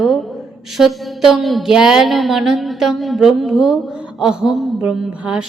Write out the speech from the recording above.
সত্যং জ্ঞানমনন্তং ব্রহ্ম অহং ব্রহ্মাস্মি।